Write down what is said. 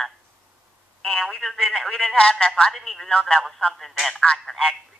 And we didn't have that, so I didn't even know that was something that I could actually